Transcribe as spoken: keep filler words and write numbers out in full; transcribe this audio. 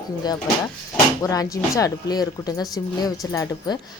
அப்போ தான் ஒரு அஞ்சு நிமிஷம் அடுப்புலேயே இருக்கட்டுங்க. சிம்லேயே வச்சிடலாம் அடுப்பு.